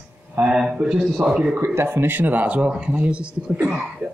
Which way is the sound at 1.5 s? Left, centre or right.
Right.